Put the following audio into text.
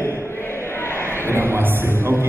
Yɛda mo ase. Okay.